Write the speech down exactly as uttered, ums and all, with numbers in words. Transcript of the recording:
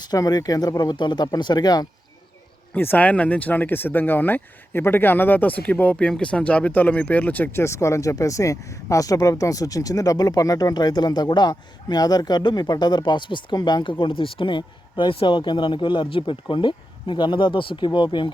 రాష్ట్ర మరియు కేంద్ర ప్రభుత్వాలు తప్పనిసరిగా ఈ సాయాన్ని అందించడానికి సిద్ధంగా ఉన్నాయి. ఇప్పటికే అన్నదాత సుఖీభవ, పీఎం కిసాన్ జాబితాలో మీ పేర్లు చెక్ చేసుకోవాలని చెప్పేసి రాష్ట్ర ప్రభుత్వం సూచించింది. డబ్బులు పడినటువంటి రైతులంతా కూడా మీ ఆధార్ కార్డు, మీ పట్టాదారు పాస్ పుస్తకం, బ్యాంక్ అకౌంట్ తీసుకుని రైతు సేవా కేంద్రానికి వెళ్ళి అర్జీ పెట్టుకోండి. మీకు అన్నదాత సుఖీభవ, పీఎం.